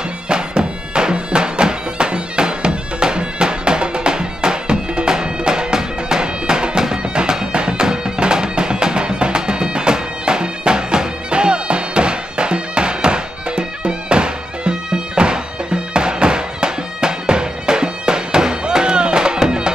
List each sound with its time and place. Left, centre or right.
0.3 s bagpipes: right
5.1 s music: right
7.2 s bagpipes: right
7.8 s music: right